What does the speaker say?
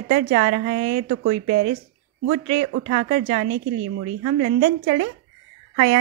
Qatar जा रहा है तो कोई पेरिस। वो ट्रे उठाकर जाने के लिए मुड़ी। हम लंदन चले? हया।